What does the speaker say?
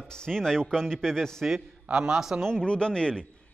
Piscina e o cano de PVC, a massa não gruda nele.